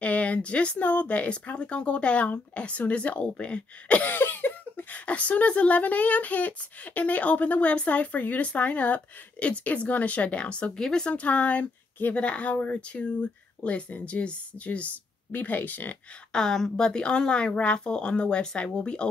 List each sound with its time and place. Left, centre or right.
0.0 s speech: left
4.1 s cough: left
4.9 s speech: left
11.1 s speech: left
16.3 s a woman's voice: centre